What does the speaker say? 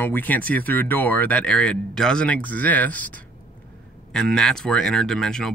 We can't see it through a door. That area doesn't exist. And that's where interdimensional